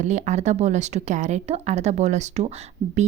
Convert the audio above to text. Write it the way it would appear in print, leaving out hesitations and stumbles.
ಅರ್ಧ ಬೌಲಷ್ಟು ಕ್ಯಾರೆಟ್, ಅರ್ಧ ಬೌಲಷ್ಟು.